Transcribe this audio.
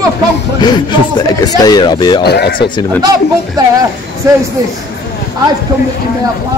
Stay here. I'll talk to you in a minute. And that book there says this: I've come that you may have life.